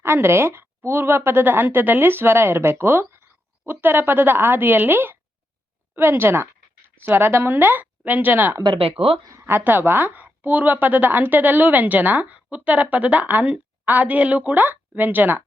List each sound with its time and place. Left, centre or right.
0.0 s a woman's voice: right